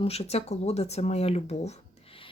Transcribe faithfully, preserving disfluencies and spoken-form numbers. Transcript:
Тому що ця колода — це моя любов.